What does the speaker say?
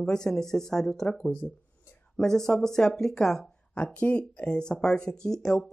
Não vai ser necessário outra coisa. Mas é só você aplicar. Aqui, essa parte aqui é o